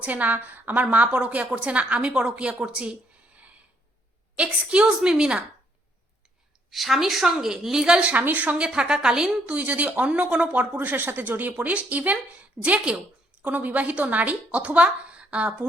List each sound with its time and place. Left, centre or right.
0.0 s a woman's voice: right
4.9 s speech: centre
6.7 s speech: centre
8.1 s speech: right
8.6 s speech: centre
9.5 s speech: right
10.8 s speech: right